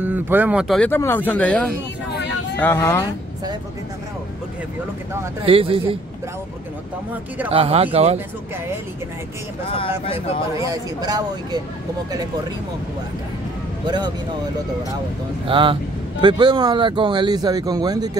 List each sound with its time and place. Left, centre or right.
0.0 s speech: centre
5.4 s speech: right
7.5 s speech: right
9.8 s speech: left
10.6 s speech: centre
13.8 s speech: centre
15.4 s speech: right